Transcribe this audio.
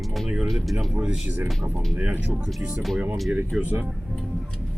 Ona göre de plan proje çizerim kafamda. Eğer çok kötüyse, boyamam gerekiyorsa.